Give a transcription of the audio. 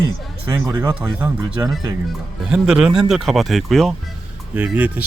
주행거리가 더 이상 늘지 않을 계획입니다. 핸들은 핸들 커버 되어 있고요. 예, 위에.